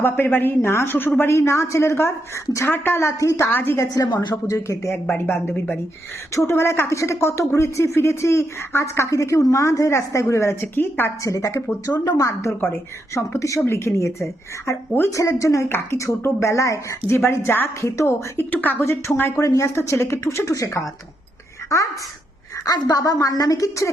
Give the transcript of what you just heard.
বাপের বাড়ি, না শ্বশুর বাড়ি, না ছেলের ঘর, ঝাঁটা লাথি। তো আজই গেছিলাম মনসা পুজোয় খেতে এক বাড়ি, বান্ধবীর বাড়ি। ছোটবেলায় কাকির সাথে কত ঘুরেছি ফিরেছি, আজ কাকি দেখে উন্মাদ হয়ে রাস্তায় ঘুরে বেড়াচ্ছে। কি তার ছেলে তাকে প্রচণ্ড মারধর করে, সম্পত্তি সব লিখে নিয়েছে। আর ওই ছেলের জন্য ওই কাকি ছোটবেলায় যে বাড়ি যা খেত একটু কাগজের ঠোঙায় করে নিয়ে আসতো, ছেলেকে ঠুসে ঠুসে খাওয়াতো। আজ আজ বাবা মার নামে কিচ্ছু।